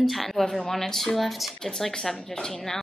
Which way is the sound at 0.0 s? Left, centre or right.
Centre.